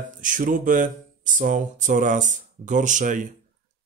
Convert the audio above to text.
Śruby są coraz gorszej